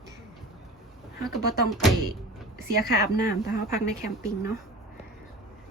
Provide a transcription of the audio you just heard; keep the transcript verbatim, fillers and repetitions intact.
เราก็บ่ต้องไปเสียค่าอาบน้ำถ้าเราพักในแคมปิ้งเนาะ